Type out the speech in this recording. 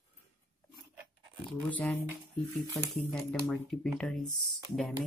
Goes and we people think that the multimeter is damaged.